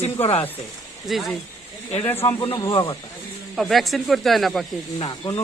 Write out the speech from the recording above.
করা আছে। জি জি। এটা সম্পূর্ণ ভুয়া কথা। ভ্যাকসিন করতে হয় না পাখি? না, কোনো।